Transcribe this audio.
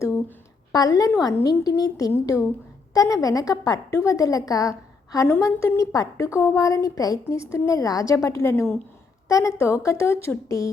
పళ్ళను అన్నింటినీ తింటూ తన వెనక పట్టువదలక హనుమంతుణ్ణి పట్టుకోవాలని ప్రయత్నిస్తున్న రాజభటులను తన తోకతో చుట్టి.